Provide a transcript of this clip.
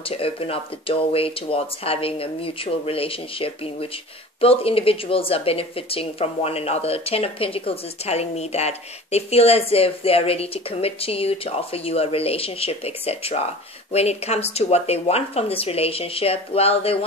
To open up the doorway towards having a mutual relationship in which both individuals are benefiting from one another. Ten of Pentacles is telling me that they feel as if they are ready to commit to you, to offer you a relationship, etc. When it comes to what they want from this relationship, well, they want